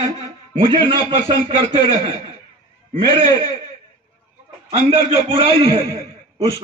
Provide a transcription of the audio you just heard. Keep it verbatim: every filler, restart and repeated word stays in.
मुझे नापसंद करते रहें, मेरे अंदर जो बुराई है उस।